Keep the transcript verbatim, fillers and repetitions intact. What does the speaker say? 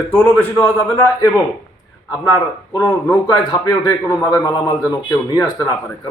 টোলও বেশি নেওয়া যাবে না এবং আপনার কোনো নৌকায় ঝাঁপিয়ে উঠে কোনোভাবে মালামাল যেন কেউ নিয়ে আসতে না পারে।